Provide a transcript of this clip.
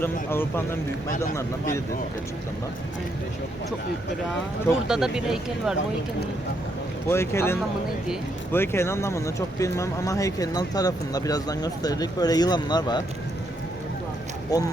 Avrupa'nın en büyük meydanlarından biridir gerçekten de. Evet. Çok büyüktür ya. Burada da Çok büyük. bir heykel var. Bu heykelin Bu heykelin anlamı neydi? Bu heykelin anlamını çok bilmem ama heykelin alt tarafında birazdan gösterecek böyle yılanlar var.